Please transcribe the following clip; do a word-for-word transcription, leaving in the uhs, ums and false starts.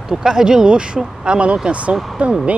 O carro é de luxo, a manutenção também.